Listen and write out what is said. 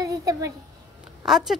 দিতে পারি। আচ্ছা।